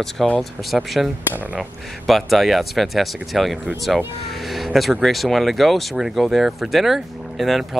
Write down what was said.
It's called reception, I don't know, but yeah, it's fantastic Italian food. So that's where Grayson wanted to go, so we're gonna go there for dinner and then probably